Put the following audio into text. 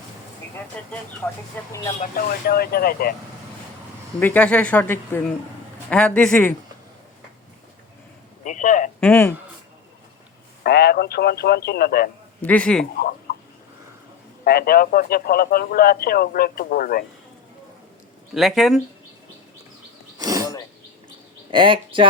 বিকাশের যে সঠিক যে পিন নাম্বারটা ওইটা ওই জায়গায় দেন। বিকাশের সঠিক পিন, হ্যাঁ দিছি। দিছে? হুম। হ্যাঁ, এখন সমান সমান চিহ্ন দেন। দিছি। হ্যাঁ, দেওয়ার পর যে ফলাফলগুলো আছে ওগুলো একটু বলবেন। লেখেন। বলেন। 1 4।